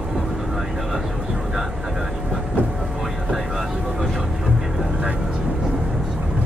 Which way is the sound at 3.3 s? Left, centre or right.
Centre.